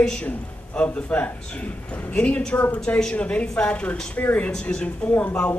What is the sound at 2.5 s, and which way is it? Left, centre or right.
Speech, left.